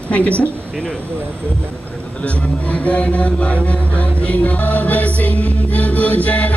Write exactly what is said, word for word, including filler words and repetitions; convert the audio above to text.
Thank you sir. Sindhu.